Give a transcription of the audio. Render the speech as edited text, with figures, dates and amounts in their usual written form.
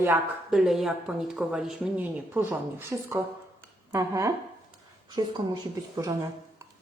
Jak, byle jak ponitkowaliśmy. Nie, nie, porządnie. Wszystko. Aha. Wszystko musi być porządnie.